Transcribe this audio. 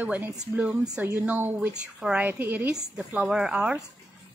When it's bloomed, so you know which variety it is, the flower are.